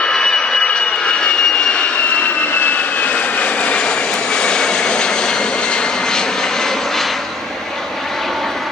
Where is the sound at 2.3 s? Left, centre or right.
Left.